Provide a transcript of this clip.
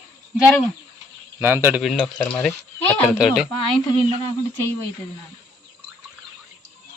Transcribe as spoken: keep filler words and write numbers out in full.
జరుగు. దాంతో పిండి ఒకసారి మరి కత్తెరతోటి. ఆయనతో పిండ రాకుండా చెయ్యి పోతుంది నాకు.